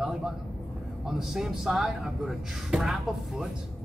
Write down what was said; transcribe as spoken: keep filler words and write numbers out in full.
Belly button. On the same side, I'm gonna trap a foot.